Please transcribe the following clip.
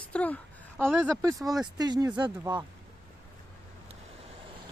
Але записувалась тижні за два.